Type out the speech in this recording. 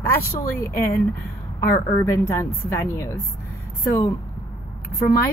Especially in our urban dense venues. So from my